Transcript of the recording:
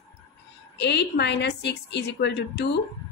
8 minus 6 is equal to 2.